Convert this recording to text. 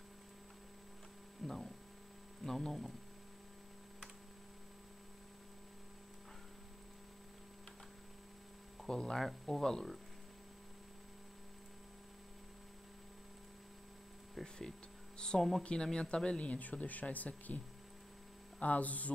Não, não, não, não. Colar o valor. Perfeito. Somo aqui na minha tabelinha. Deixa eu deixar esse aqui azul.